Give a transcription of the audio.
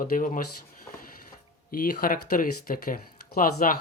Подивимось її характеристики. Клас.